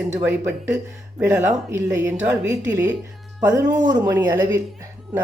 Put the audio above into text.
சென்று வழிபட்டு விடலாம். இல்லை என்றால் வீட்டிலே 11 மணி அளவில்.